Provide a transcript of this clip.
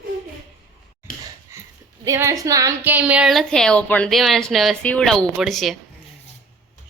દેવાંશનો આમ ક્યાંય મેળ નથી આવ્યો, પણ દેવાંશને હવે સીવડાવવું પડશે.